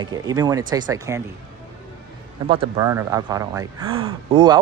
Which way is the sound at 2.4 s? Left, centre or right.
Centre.